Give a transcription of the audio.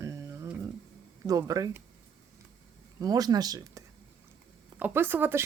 Добрий. Можна жити. Описувати.